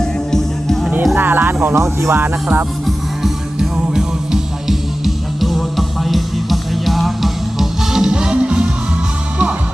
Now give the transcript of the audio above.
อันนี้หน้าร้านของน้องชีวานะครับ ไปที่พัทยา